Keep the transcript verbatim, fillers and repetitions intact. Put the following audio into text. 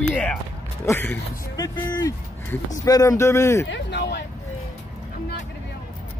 Yeah! Spin me! Spin him, Jimmy! There's no way. I'm not gonna be able to.